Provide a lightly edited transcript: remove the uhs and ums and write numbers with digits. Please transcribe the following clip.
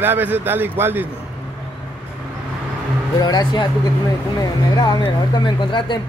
A veces tal igual, dice. Pero gracias a tú que tú me grabas, mira, ahorita me encontraste en